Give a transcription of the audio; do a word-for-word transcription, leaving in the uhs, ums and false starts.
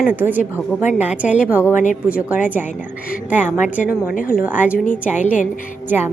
জানো তো যে ভগবান না চাইলে ভগবানের পুজো করা যায় না, তাই আমার যেন মনে হলো আজ উনি চাইলেন যে।